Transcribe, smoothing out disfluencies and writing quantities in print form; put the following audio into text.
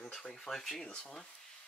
25G this morning.